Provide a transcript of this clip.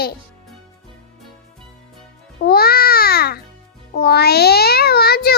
ওয়া, ওয়ে।